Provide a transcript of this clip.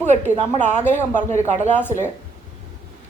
കെട്ടി നമ്മുടെ ആഗ്രഹം പറഞ്ഞൊരു കടലാസിൽ.